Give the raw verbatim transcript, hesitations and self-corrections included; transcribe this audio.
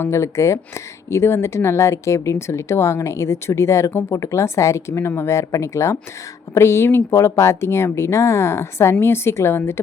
அவங்களுக்கு. இது வந்துட்டு நல்லா இருக்கே அப்படின்னு சொல்லிட்டு வாங்கினேன். இது சுடிதாருக்கும் போட்டுக்கலாம், சாரீக்குமே நம்ம வேர் பண்ணிக்கலாம். அப்புறம் ஈவினிங் போல் பார்த்தீங்க அப்படின்னா சன் மியூசிக்கில் வந்துட்டு.